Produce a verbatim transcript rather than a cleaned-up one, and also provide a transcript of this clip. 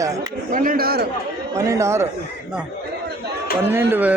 పన్నెండు ఆరు. పన్నెండు ఆరు. నా. పన్నెండు.